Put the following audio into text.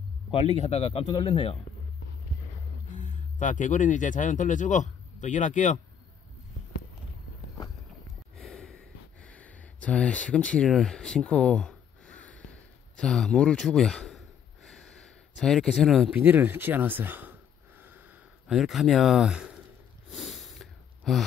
관리기 하다가 깜짝 놀랐네요. 자, 개구리는 이제 자연 돌려주고 또 일할게요. 자, 시금치를 심고, 자, 물을 주고요. 자, 이렇게 저는 비닐을 씌워놨어요. 이렇게 하면